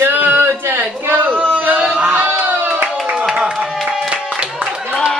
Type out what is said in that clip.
Go, Dad, go, go, go!